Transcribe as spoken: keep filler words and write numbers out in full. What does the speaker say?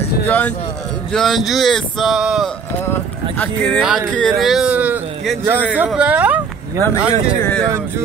연, 연주에서 어, 아키를 연습해요? 연주. 연주.